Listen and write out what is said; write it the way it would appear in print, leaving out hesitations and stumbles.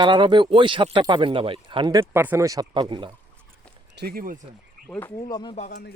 Colour হবে, ওই স্বাদটা পাবেন না ভাই, 100% ওই স্বাদ পাবেন না। ঠিকই বলছেন, ওই কুল আমি বাগানে।